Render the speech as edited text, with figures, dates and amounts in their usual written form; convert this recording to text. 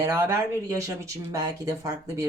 Beraber bir yaşam için belki de farklı bir